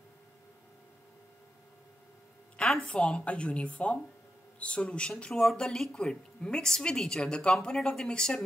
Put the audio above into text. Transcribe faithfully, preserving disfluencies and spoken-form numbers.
and form a uniform solution throughout the liquid. Mix with each other. The component of the mixture.